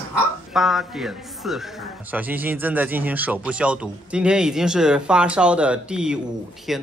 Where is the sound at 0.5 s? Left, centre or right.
Centre.